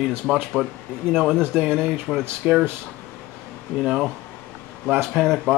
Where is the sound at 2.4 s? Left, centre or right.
Right.